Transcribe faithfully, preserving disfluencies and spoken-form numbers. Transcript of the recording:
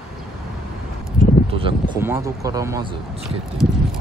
ちょっとじゃあ小窓からまずつけていきます。